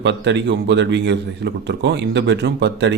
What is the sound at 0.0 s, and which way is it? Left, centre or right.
A man's voice, right.